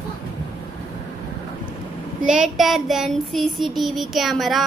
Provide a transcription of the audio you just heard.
Later than CCTV camera.